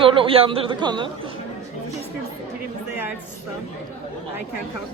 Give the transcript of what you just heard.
Zorla uyandırdık onu. Keşke birimize yer tutsa. Erken kalk.